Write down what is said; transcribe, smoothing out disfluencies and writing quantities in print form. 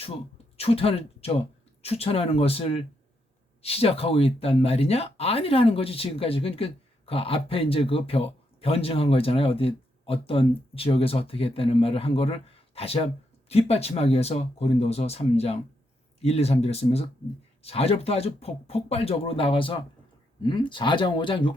추천하는 것을 시작하고 있단 말이냐? 아니라는 거지, 지금까지. 그러니까 그 앞에 이제 그 변증한 거잖아요. 어디 어떤 지역에서 어떻게 했다는 말을 한 거를 다시 한번 뒷받침하기 위해서 고린도서 3장 1, 2, 3절을 쓰면서 4절부터 아주 폭발적으로 나가서 4장, 5장, 6